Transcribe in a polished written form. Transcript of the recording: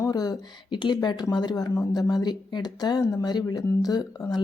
ஒரு இட்லி பேட்டர் மாதிரி வரணும். இந்த மாதிரி எடுத்தால் இந்த மாதிரி விழுந்து நல்லா.